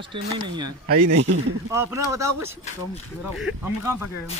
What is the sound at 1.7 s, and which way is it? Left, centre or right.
A man's voice, centre.